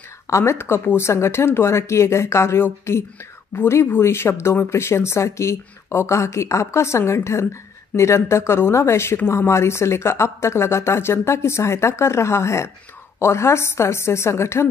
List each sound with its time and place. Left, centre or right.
0.3 s speech: left